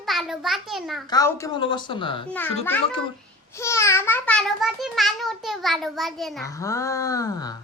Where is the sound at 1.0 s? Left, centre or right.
Centre.